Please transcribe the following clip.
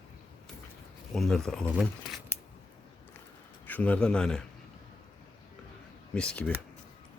Onları da alalım. Şunlar da nane. Mis gibi.